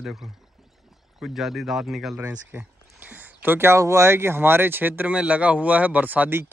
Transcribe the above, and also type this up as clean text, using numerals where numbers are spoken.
देखो कुछ ज़्यादा दांत निकल रहे हैं इसके। तो क्या हुआ है कि हमारे क्षेत्र में लगा हुआ है बरसाती।